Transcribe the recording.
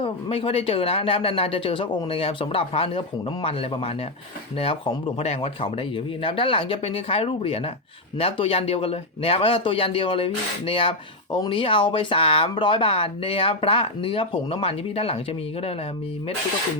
ไม่ค่อยได้เจอนะครับนานๆจะเจอสักองค์นะครับสำหรับพระเนื้อผงน้ำมันอะไรประมาณเนี้ยนะครับของหลวงพ่อแดงวัดเขาไม่ได้อยู่พี่นะครับด้านหลังจะเป็นคล้ายๆรูปเหรียญนะครับตัวยันเดียวกันเลยนะครับตัวยันเดียวกันเลยพี่นะครับองค์นี้เอาไป300 บาทนะครับพระเนื้อผงน้ำมันที่พี่ด้านหลังจะมีก็ได้นะมีเม็ดพุทธคุณ